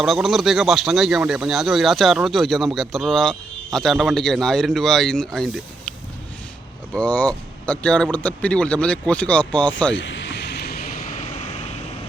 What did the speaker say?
അവിടെ കൊണ്ട് നിർത്തിയേക്കാം ഭക്ഷണം കഴിക്കാൻ വേണ്ടി. അപ്പോൾ ഞാൻ ചോദിക്കാം, ആ ചേട്ടനോട് ചോദിക്കാം നമുക്ക് എത്ര രൂപ ആ ചേട്ടന്റെ വണ്ടിക്ക് 1000 രൂപ അതിന്റെ. അപ്പോൾ ഇതൊക്കെയാണ് ഇവിടുത്തെ പിരിവ്. നമ്മൾ ചെക്ക് പോസ്റ്റ് പാസ്സായി.